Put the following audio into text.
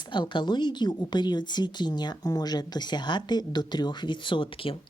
Алкалоїдів у період цвітіння може досягати до 3%.